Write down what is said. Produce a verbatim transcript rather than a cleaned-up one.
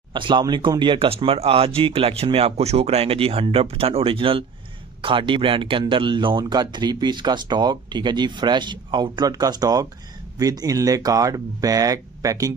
अस्सलाम वालेकुम dear customer, आज ही कलेक्शन में आपको शो कराएंगे जी hundred percent original khadi brand के अंदर लॉन का थ्री पीस का स्टॉक, ठीक है जी, फ्रेश आउटलेट का stock with inlay card, bag packing।